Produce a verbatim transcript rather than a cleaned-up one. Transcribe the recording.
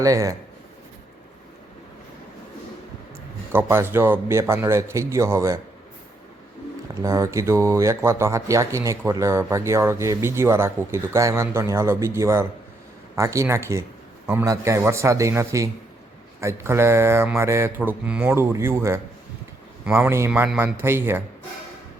હે. કપાસ જો બે પાંદડે થઈ ગયો હવે, એટલે હવે કીધું એક વાર તો હાથી હાંકી નાખ્યો, એટલે ભાગ્યવાળો કે બીજી વાર હાંકવું. કીધું કાંઈ વાંધો નહીં, હાલો બીજી વાર હાંકી નાખીએ. હમણાં જ કાંઈ વરસાદ નથી. આજકાલે અમારે થોડુંક મોડું રહ્યું છે, વાવણી માંડ માંડ થઈ છે.